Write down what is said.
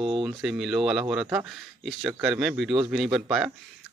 उनसे मिलो वाला हो रहा था। इस चक्कर में वीडियोस भी नहीं बन पाया।